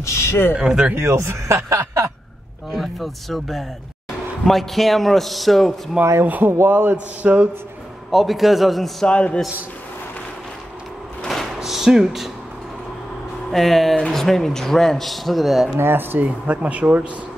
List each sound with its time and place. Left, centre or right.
0.0 s a sound: left
0.6 s speech: centre
1.1 s speech: right
2.7 s speech: centre
6.2 s speech: right
8.1 s speech: centre
9.0 s a man's voice: centre
11.2 s drawer open or close: centre
13.5 s speech: centre
15.8 s speech: right